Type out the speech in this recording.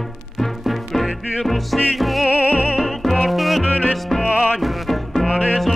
Clé du Roussillon, porte de l'Espagne, dans les